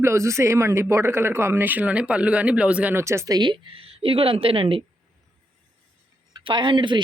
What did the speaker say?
Blouse same అండి, border colour కాంబినేషన్లోనే పళ్ళు కానీ బ్లౌజ్ కానీ వచ్చేస్తాయి. ఇది కూడా అంతేనండి, 500 ఫ్రీ.